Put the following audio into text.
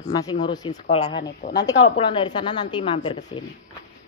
Masih ngurusin sekolahan itu. Nanti kalau pulang dari sana nanti mampir ke sini.